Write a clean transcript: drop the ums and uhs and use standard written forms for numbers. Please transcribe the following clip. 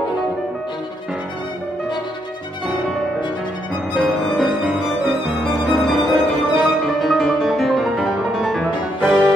(no speech)